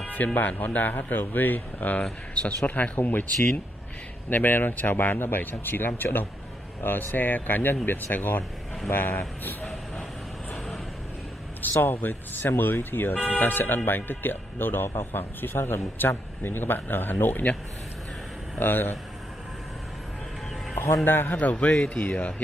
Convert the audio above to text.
Phiên bản Honda HR-V sản xuất 2019. Nay bên em đang chào bán là 795 triệu đồng. Xe cá nhân biển Sài Gòn, và so với xe mới thì chúng ta sẽ lăn bánh tiết kiệm đâu đó vào khoảng suy soát gần 100 nếu như các bạn ở Hà Nội nhé. Honda HR-V thì hiện